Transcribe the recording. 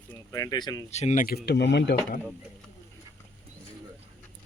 Presentation. చిన్న gift memento sir.